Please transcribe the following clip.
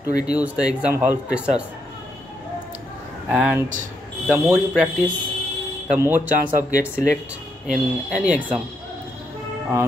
to reduce the exam hall pressures. And the more you practice, the more chance of get select in any exam.